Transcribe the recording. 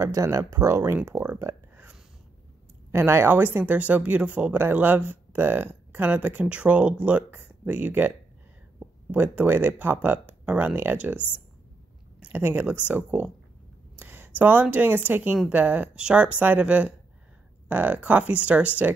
I've done a pearl ring pour, and I always think they're so beautiful, but I love the kind of the controlled look that you get with the way they pop up around the edges. I think it looks so cool. So all I'm doing is taking the sharp side of a coffee stir stick.